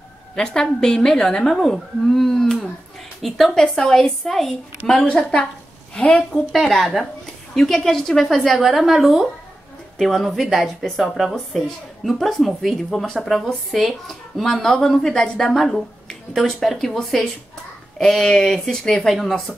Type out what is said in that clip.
Já está bem melhor, né, Malu? Então, pessoal, é isso aí. Malu já tá recuperada. E o que é que a gente vai fazer agora, Malu? Tem uma novidade, pessoal, pra vocês. No próximo vídeo, vou mostrar pra você uma nova novidade da Malu. Então, espero que vocês se inscrevam aí no nosso